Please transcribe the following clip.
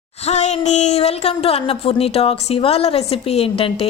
Hi అండి, welcome to Annapurni talks. ఇవాళ recipe ఏంటంటే